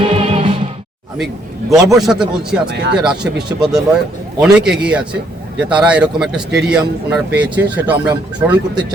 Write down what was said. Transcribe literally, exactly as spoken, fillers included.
আমি গর্বের সাথে বলছি আজকে যে রাজশাহী বিশ্ববিদ্যালয় অনেক এগিয়ে আছে, যে তারা এরকম একটা স্টেডিয়াম ওনারা পেয়েছে, সেটা আমরা স্মরণ করতে চাই।